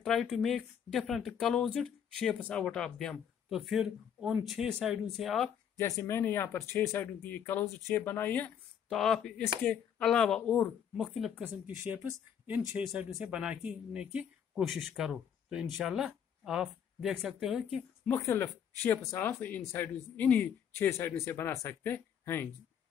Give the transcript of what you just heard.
Try to make different closed shapes out of them. तो फिर उन छः साइडों से आप, जैसे मैंने यहाँ पर छः साइडों की क्लोज्ड शेप बनाई है, तो आप इसके अलावा और मुख्तलिफ़ किस्म की शेप्स इन छः साइडों से बनाने की कोशिश करो। तो इंशाअल्लाह आप देख सकते हो कि मुख्तलिफ शेप्स आप इन साइडों, इन्हीं छः साइडों से बना सकते हैं।